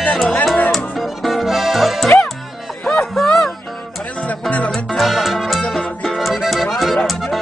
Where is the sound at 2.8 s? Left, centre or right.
Centre.